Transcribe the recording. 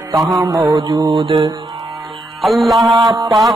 तहां मौजूद। अल्लाह पाक।